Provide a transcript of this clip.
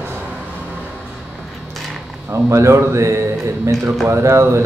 A un valor del metro cuadrado.